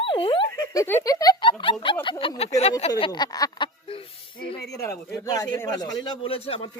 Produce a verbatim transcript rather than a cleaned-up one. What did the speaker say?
বলতে পারছি না, মুখের অবস্থা এরকম। এরপর এরপরে শালিলা বলেছে আমার।